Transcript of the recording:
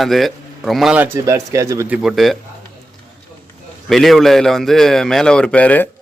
அது ரொம்ப நாள் ஆச்சு பேட்ஸ் கேட்சை பற்றி போட்டு. வெளியே உள்ள இதில் வந்து மேலே ஒரு பேர்.